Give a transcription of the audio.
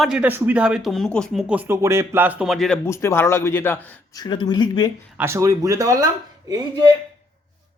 যেটা সুবিধা হবে তো মুখস্থ করে, প্লাস তোমার যেটা বুঝতে ভালো লাগবে যেটা, সেটা তুমি লিখবে। আশা করি বুঝতে পারলাম। এই যে।